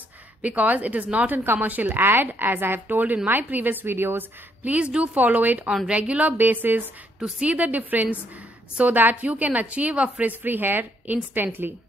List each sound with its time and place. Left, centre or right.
0.4 s a woman's voice: right
4.6 s a woman's voice: right
6.3 s a woman's voice: right
7.2 s a woman's voice: centre
10.2 s a woman's voice: right